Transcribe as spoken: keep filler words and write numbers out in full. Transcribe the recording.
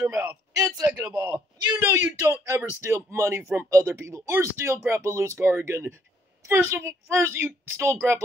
Your mouth. And second of all, you know you don't ever steal money from other people or steal Grandpa Lou's car again. First of all, first you stole Grandpa